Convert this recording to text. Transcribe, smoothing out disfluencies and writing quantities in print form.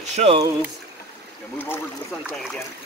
Shows. Gonna move over to the sunshine again.